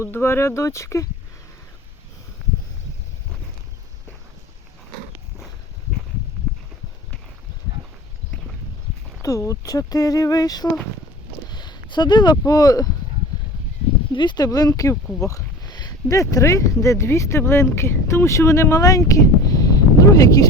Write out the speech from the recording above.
Тут два рядочки. Тут чотири вийшло. Садила по дві стеблинки в кубах. Де три, де дві стеблинки, тому що вони маленькі, другі якісь.